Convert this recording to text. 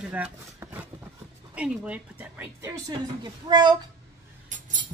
Do that. Anyway, put that right there so it doesn't get broke.